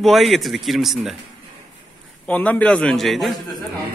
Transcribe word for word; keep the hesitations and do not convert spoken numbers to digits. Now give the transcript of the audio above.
Boğayı getirdik yirmisinde. Ondan biraz önceydi.